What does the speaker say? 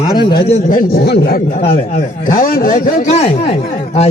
મારે ને રાજેશભાઈ ફોન રાખતા આવે, ખાવાનું રાખ્યો કાંઈ? આ.